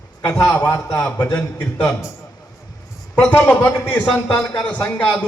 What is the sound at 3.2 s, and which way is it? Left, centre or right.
A man's voice, centre.